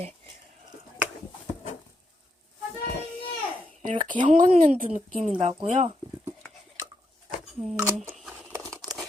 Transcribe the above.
이렇게 형광연두 느낌이 나고요.